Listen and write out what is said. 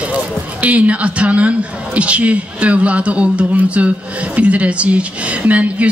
Eyni atanın iki övladı olduğumuzu bildirəcəyik. Mən.